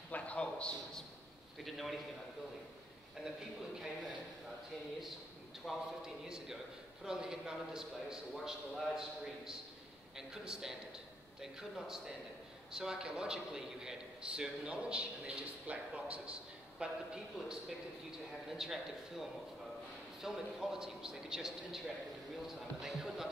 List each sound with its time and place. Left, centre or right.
0.1 s a sound: centre
1.6 s a man's voice: centre
5.7 s a man's voice: centre